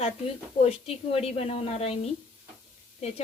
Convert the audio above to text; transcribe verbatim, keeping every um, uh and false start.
सात्विक पौष्टिक वडी बनवणार आहे मी. त्याच्या.